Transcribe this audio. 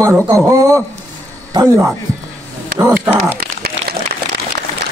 रोका हो। धन्यवाद, नमस्कार।